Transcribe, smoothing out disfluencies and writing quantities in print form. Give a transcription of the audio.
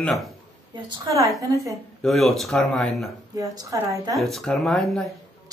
Ýa çykaraýsana sen. Ýo, ýo, çykarmaýyn-da. Ýa çykaraýda. Ýo, çykarmaýyn-da.